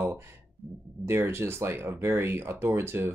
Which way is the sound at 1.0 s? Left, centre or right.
Right.